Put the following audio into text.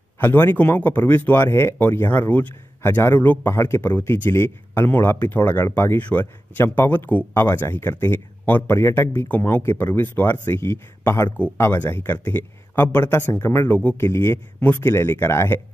हल्द्वानी कुमाऊं का प्रवेश द्वार है और यहाँ रोज हजारों लोग पहाड़ के पर्वतीय जिले अल्मोड़ा, पिथौरागढ़, बागेश्वर, चंपावत को आवाजाही करते हैं और पर्यटक भी कुमाऊं के प्रवेश द्वार से ही पहाड़ को आवाजाही करते हैं। अब बढ़ता संक्रमण लोगों के लिए मुश्किलें लेकर आया है।